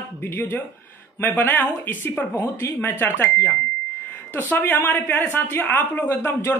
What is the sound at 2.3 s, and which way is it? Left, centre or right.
A woman's voice, left.